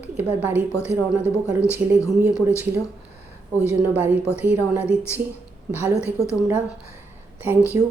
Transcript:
এবার বাড়ির পথে রওনা দেবো, কারণ ছেলে ঘুমিয়ে পড়েছিল, ওই জন্য বাড়ির পথেই রওনা দিচ্ছি। ভালো থেকো তোমরা, thank you.